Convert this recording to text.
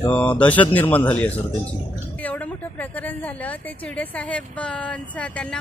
दहशत निर्माण झाली आहे सर त्यांची. एवढं मोठं प्रकरण झालं, ते चिडे साहेबांचा त्यांना.